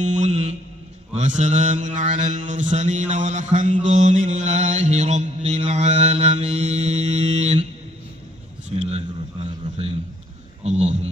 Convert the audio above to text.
وسلام على المرسلين والحمد لله رب العالمين. بسم الله الرحمن الرحيم. اللهم.